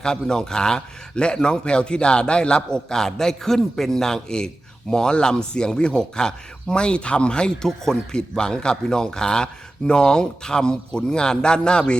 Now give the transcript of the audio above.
ครับพี่น้องขาและน้องแพรวธิดาได้รับโอกาสได้ขึ้นเป็นนางเอก หมอลำเสียงวิหกค่ะ ไม่ทำให้ทุกคนผิดหวังค่ะพี่น้องขาน้องทำผลงานด้านหน้าเว